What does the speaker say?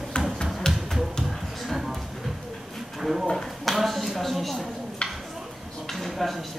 そうすると捕まって、これをこの足軸足にしてこう、こっち軸足にして。